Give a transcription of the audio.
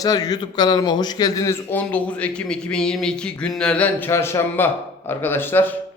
YouTube kanalıma hoş geldiniz. 19 Ekim 2022 günlerden çarşamba arkadaşlar.